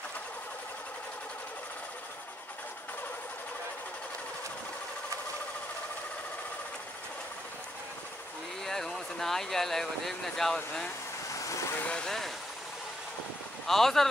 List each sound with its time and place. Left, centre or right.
8.6 s speech: centre
11.3 s vehicle: left
11.8 s speech: centre
13.7 s speech: centre